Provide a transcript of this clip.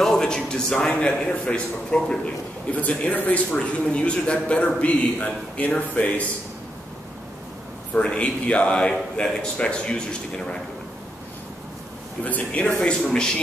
Know that you've designed that interface appropriately. If it's an interface for a human user, that better be an interface for an API that expects users to interact with it. If it's an interface for machine